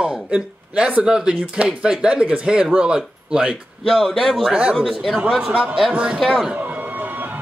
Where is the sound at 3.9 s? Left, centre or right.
Centre.